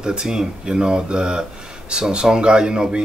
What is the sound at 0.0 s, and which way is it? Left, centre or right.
Speech, centre.